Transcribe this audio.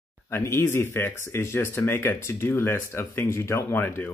An easy fix is just to make a to-do list of things you don't want to do.